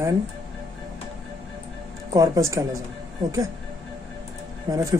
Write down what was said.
And corpus callosum. Okay, मैंने।